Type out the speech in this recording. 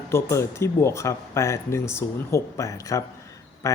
ตัวเปิดที่บวกครับ 81068 ครับ